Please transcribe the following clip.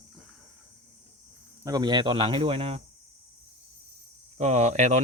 แล้วก็มีแอร์ตอนหลังให้ด้วยนะ ก็แอร์ตอน